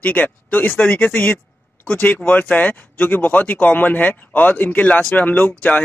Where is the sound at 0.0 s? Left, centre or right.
Left.